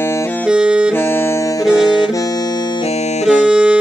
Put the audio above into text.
(no speech)